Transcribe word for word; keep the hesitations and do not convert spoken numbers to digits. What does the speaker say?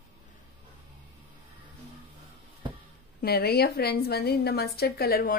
நிறைய ஃப்ரெண்ட்ஸ் வந்து இந்த மஸ்டர்ட் கலர்.